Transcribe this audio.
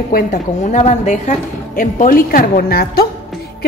Cuenta con una bandeja en policarbonato que